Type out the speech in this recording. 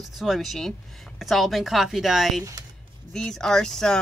Sewing machine. It's all been coffee dyed. These are some